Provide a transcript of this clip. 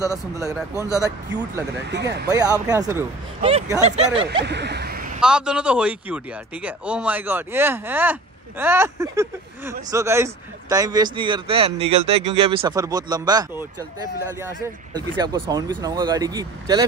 ज़्यादा सुंदर लग रहा है, कौन ज़्यादा क्यूट लग रहा है, ठीक है भाई। आप क्या हंस रहे हो, आप क्या हंस क्या रहे हो? आप दोनों तो हो ही क्यूट यार, ठीक है। ओ my God, ये है। So guys time waste नहीं करते हैं, निकलते हैं क्योंकि अभी सफ़र बहुत लंबा है। तो चलते हैं फिलहाल यहाँ से। हल्की सी आपको साउंड भी सुनाऊंगा गाड़ी की। चले।